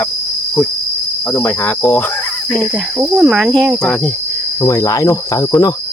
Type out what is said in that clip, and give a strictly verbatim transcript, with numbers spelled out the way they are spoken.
คุณเอาหน่อไม้หากอ แม่นจ้ะโอ้ยหมานแห้งจ้ะ มาที่หน่อไม้หลายเนาะสาวทุกคนเนาะ